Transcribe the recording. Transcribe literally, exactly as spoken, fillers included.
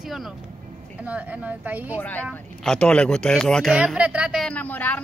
¿Sí o no? Sí. En lo, en lo detallista. Por ahí, María. A todos les gusta eso, va a Siempre trate de enamorarnos.